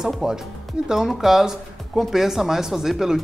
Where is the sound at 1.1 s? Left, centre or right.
Centre.